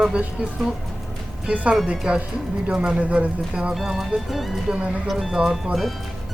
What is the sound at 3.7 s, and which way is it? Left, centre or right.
Speech, centre.